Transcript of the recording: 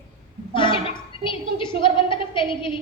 मग ते डॉक्टरनी तुमची शुगर बंद कसं काय नाही केली?